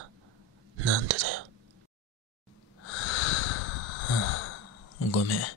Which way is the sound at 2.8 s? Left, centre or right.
Left.